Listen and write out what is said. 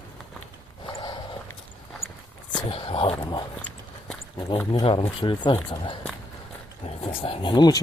Це гарно. Ну, не гарно, що літають, але навіть не знаю. Ні, ну ми.